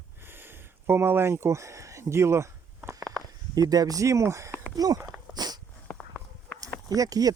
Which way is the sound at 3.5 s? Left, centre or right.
Right.